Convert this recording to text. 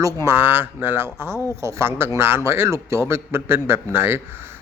ลุกมานะแล้วเอ้าขอฟังตั้งนานว่าเอ๊ะลูกโจมันเป็นแบบไหน